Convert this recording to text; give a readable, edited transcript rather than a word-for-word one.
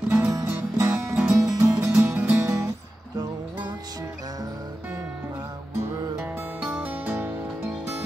Don't want you out in my world.